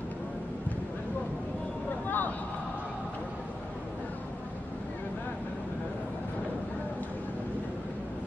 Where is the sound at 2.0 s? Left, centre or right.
Left.